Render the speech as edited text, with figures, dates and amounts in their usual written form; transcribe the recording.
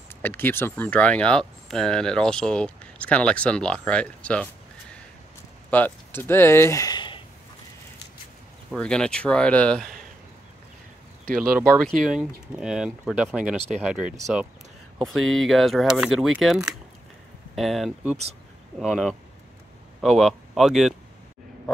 It keeps them from drying out, and it also, it's kind of like sunblock, right? So, but today we're gonna try to do a little barbecuing, and we're definitely gonna stay hydrated. So hopefully you guys are having a good weekend. And oops, oh no, oh well, all good. All